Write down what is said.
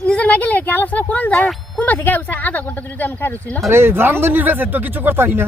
নিজের মাগি লাগে কি আলাপ সালাপ করুন যা কোনবা থেকে আউসা আধা ঘন্টা ধরে আমি খাই রইছি না। আরে রামধনির কাছে তো কিছু করতাই না।